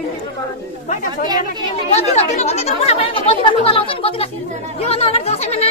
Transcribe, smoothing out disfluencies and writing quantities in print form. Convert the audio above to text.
बदिलो लुगा लाउँछ नि, बदिलो। योभन्दा अगाडि दसैँमा।